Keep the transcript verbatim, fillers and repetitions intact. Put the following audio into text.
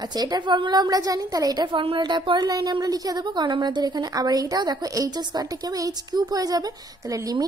আচ্ছা, এটার ফর্মুলা আমরা জানি, তাহলে এটার ফর্মুলাটা পরের লাইনে আমরা লিখে দেবো, কারণ আমাদের এখানে আবার এইটাও দেখো এইচ স্কোয়ারটা কি হবে? এইচ কিউব হয়ে যাবে। তাহলে লিমিট।